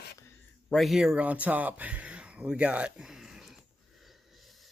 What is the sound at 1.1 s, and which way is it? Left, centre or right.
Speech, right.